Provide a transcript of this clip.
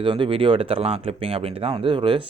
இது வந்து வீடியோ எடுத்துடலாம் கிளிப்பிங் அப்படின்ட்டு தான் வந்து ஒரு.